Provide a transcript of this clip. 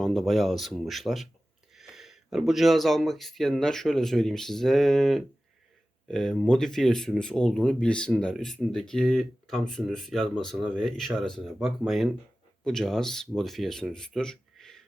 Anda bayağı ısınmışlar. Yani bu cihazı almak isteyenler şöyle söyleyeyim size. Modifiye sinüs olduğunu bilsinler. Üstündeki tam sinüs yazmasına ve işaretine bakmayın. Bu cihaz modifiye sinüstür.